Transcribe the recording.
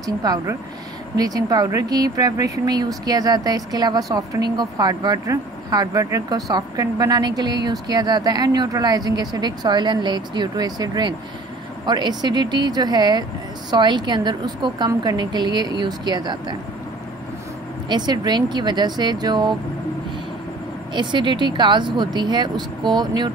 Bleaching powder की preparation में use किया जाता है। इसके अलावा softening of hard water, hard water को सॉफ्ट बनाने के लिए यूज़ किया जाता है। And neutralizing acidic soil and lakes due to acid rain, और एसिडिटी जो है सॉइल के अंदर उसको कम करने के लिए यूज़ किया जाता है। एसिड रेन की वजह से जो एसिडिटी काज होती है उसको।